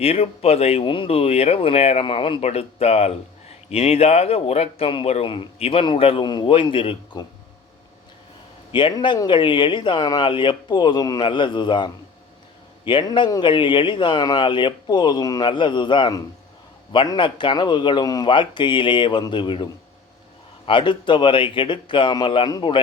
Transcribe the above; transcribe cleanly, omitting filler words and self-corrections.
இருப்பதை உண்டு இரவு நேரம் அவன் படுத்தால் இனிதாக உறக்கம் வரும், இவன் உடலும் ஓய்ந்திருக்கும். எண்ணங்கள் எளிதானால் எப்போதும் நல்லதுதான். எண்ணங்கள் எளிதானால் எப்போதும் நல்லதுதான். வண்ணக் கனவுகளும் வாழ்க்கையிலே வந்துவிடும். அடுத்தவரை கெடுக்காமல் அன்புடன்.